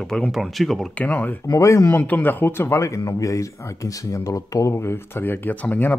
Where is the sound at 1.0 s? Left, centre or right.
Left.